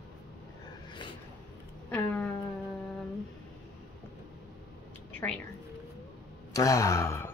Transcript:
Trainer. Ah.